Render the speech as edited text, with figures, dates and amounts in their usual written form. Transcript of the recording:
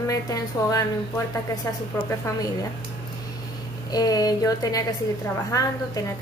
Mete en su hogar, no importa que sea su propia familia. Yo tenía que seguir trabajando, tenía que